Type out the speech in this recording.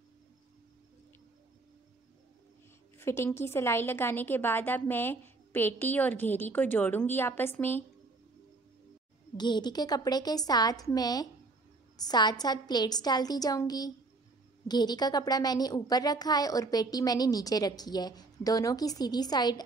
Fitting की सिलाई लगाने के बाद अब मैं पेटी और घेरी को जोड़ूंगी आपस में। घेरी के कपड़े के साथ मैं साथ साथ प्लेट्स डालती जाऊंगी। घेरी का कपड़ा मैंने ऊपर रखा है और पेटी मैंने नीचे रखी है। दोनों की सीधी साइड।